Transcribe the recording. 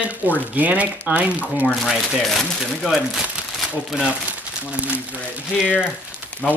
Organic einkorn right there. Let me go ahead and open up one of these right here. My